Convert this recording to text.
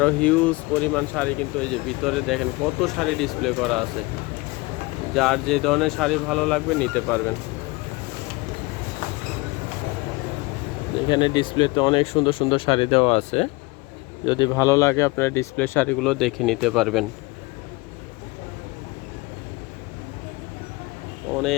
Huge পরিমাণ শাড়ি কিন্তু এই যে ভিতরে দেখেন কত শাড়ি ডিসপ্লে করা আছে। যার যে ধরনের শাড়ি ভালো লাগবে নিতে পারবেন। এখানে ডিসপ্লেতে অনেক সুন্দর সুন্দর শাড়ি দেওয়া আছে, যদি ভালো লাগে আপনারা ডিসপ্লে শাড়িগুলো দেখে নিতে পারবেন। অনেক।